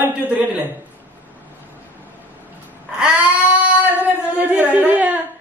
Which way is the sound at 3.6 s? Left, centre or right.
Right.